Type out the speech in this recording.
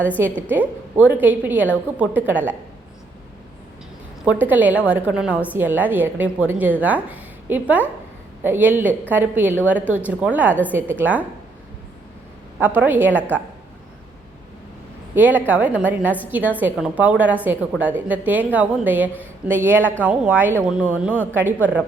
அதை சேர்த்துட்டு ஒரு கைப்பிடி அளவுக்கு பொட்டுக்கடலை. பொட்டுக்கடலையெல்லாம் வறுக்கணும்னு அவசியம் இல்லை, அது ஏற்கனவே பொரிஞ்சது தான். இப்போ எள், கருப்பு எள் வறுத்து வச்சுருக்கோம்ல, அதை சேர்த்துக்கலாம். அப்புறம் ஏலக்காய். ஏலக்காவை இந்த மாதிரி நசுக்கி தான் சேர்க்கணும், பவுடராக சேர்க்கக்கூடாது. இந்த தேங்காவும் இந்த ஏலக்காவும் வாயில் ஒன்று ஒன்று கடிப்படுற.